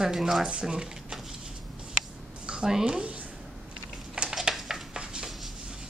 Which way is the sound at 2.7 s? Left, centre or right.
Centre.